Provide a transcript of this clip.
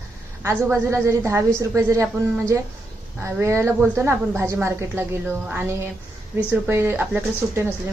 आजूबाजूला जरी 10-20 रुपये जरी आपण म्हणजे वेळेला बोलतो ना, आपण भाजी मार्केटला गेलो आणि 20 रुपये आपल्याकडे सुट्टे नसले.